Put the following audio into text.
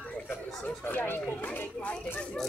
E aí, como tem lá dentro.